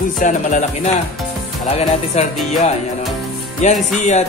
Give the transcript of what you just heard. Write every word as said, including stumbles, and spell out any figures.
Pusa na malalaki na. Alaga natin sa Ardia. Yan, oh. Yan si uh,